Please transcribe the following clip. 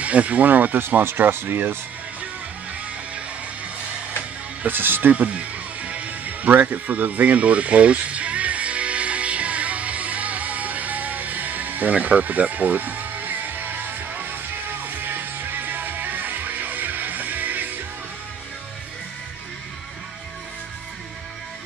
And if you're wondering what this monstrosity is, that's a stupid bracket for the van door to close. We're going to carpet that port.